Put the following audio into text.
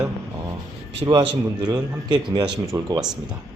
필요하신 분들은 함께 구매하시면 좋을 것 같습니다.